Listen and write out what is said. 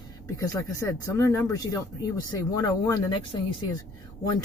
Because like I said, some of their numbers you would say 101, the next thing you see is 1.